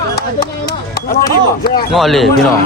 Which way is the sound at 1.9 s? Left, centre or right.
Centre.